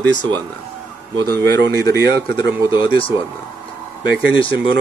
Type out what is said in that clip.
어디서 왔나? 모든 외로운 이들이여, 그들은 모두 어디서 왔나? 맥켄지 신부는.